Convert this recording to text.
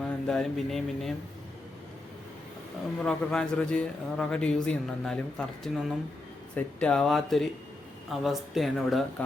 എന്തായാലും പിന്നെയും പിന്നെയും റോക്കറ്റ് ലാഞ്ചർ വെച്ച് റോക്കറ്റ് യൂസ് ചെയ്യുന്നുണ്ട്. എന്നാലും കറക്റ്റിനൊന്നും സെറ്റ് ആവാത്തൊരു അവസ്ഥയാണ് ഇവിടെ.